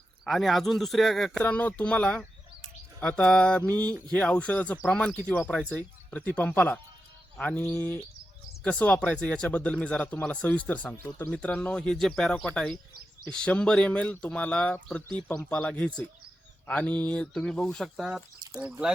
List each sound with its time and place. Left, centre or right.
0.3 s speech: centre
1.4 s speech: centre
8.6 s speech: centre
17.8 s speech: centre
18.1 s speech: right